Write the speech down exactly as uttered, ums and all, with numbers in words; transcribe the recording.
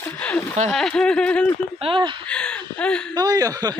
Ah. Ay,